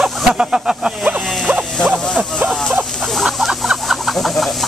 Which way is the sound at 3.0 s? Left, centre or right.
Centre.